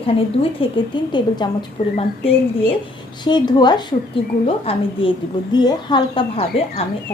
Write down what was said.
এখানে 2 থেকে 3 টেবিল চামচ পরিমাণ তেল দিয়ে সেই ধোয়া শুটকিগুলো আমি দিয়ে দিব। দিয়ে হালকাভাবে আমি